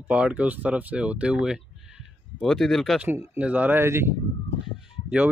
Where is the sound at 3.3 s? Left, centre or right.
Right.